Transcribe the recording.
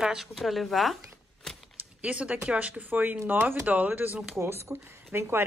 Prático pra levar. Isso daqui eu acho que foi 9 dólares no Costco. Vem